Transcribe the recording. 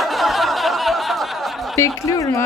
Bekliyorum.